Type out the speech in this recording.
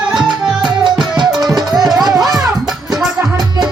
শাহজাহানকে।